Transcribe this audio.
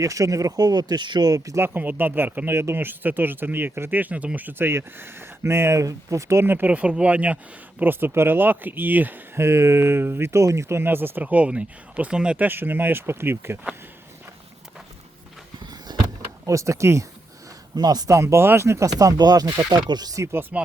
Якщо не враховувати, що під лаком одна дверка. Ну, я думаю, що це теж не є критично, тому що це є не повторне перефарбування, просто перелак, і від того ніхто не застрахований. Основне те, що немає шпаклівки. Ось такий у нас стан багажника. Стан багажника також всі пластмаси.